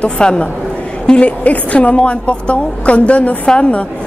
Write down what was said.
Aux femmes. Il est extrêmement important qu'on donne aux femmes.